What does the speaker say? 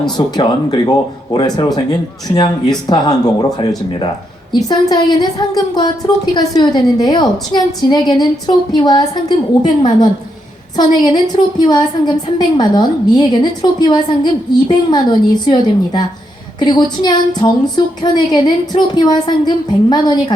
숙현 그리고 올해 새로 생긴 춘향 이스타항공으로 가려집니다. 입상자에게는 상금과 트로피가 수여되는데요. 춘향 진에게는 트로피와 상금 500만 원, 선에게는 트로피와 상금 300만 원, 미에게는 트로피와 상금 200만 원이 수여됩니다. 그리고 춘향 정숙현에게는 트로피와 상금 100만 원이.